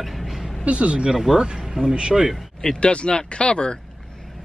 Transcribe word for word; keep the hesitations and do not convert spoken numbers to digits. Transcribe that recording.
This isn't gonna work. Now let me show you. It does not cover.